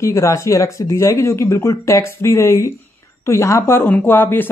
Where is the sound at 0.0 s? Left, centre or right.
Left.